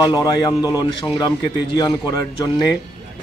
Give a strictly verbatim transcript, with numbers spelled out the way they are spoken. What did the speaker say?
লড়াই আন্দোলন সংগ্রামকে তেজিয়ান করার জন্যে।